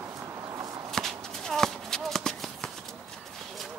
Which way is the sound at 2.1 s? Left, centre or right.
Centre.